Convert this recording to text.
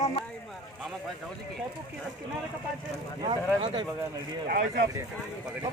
किनारे का पास।